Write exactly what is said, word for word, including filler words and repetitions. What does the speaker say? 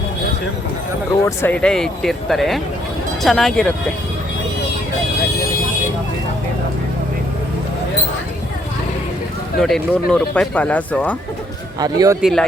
Road ಸೈಡೇ ಇಟ್ಟಿರ್ತಾರೆ, ಚೆನ್ನಾಗಿರುತ್ತೆ. ನೋಡಿ, ನೂರು ನೂರು ರೂಪಾಯಿ ಪಲಾಜೋ, ಅರಿಯೋದಿಲ್ಲ.